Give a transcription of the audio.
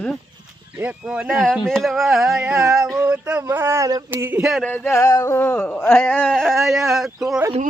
એ કોના મિલવા આવો, તમાર પિયર જાઓ, આયા આયા કોણ.